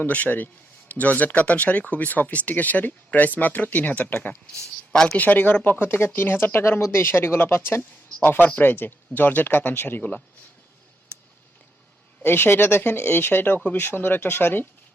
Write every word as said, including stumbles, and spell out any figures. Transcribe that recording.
সুন্দর শাড়ি, জর্জেট কাতান শাড়ি, খুবই সফিস্টিকের শাড়ি, প্রাইস মাত্র তিন হাজার টাকা। পালকি শাড়ি ঘরের পক্ষ থেকে তিন হাজার টাকার মধ্যে এই শাড়িগুলো পাচ্ছেন অফার প্রাইজে, জর্জেট কাতান শাড়িগুলো। এই শাড়িটা দেখেন, এই শাড়িটাও খুবই সুন্দর একটা শাড়ি।